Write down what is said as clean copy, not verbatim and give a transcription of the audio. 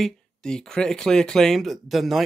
The critically acclaimed The Night.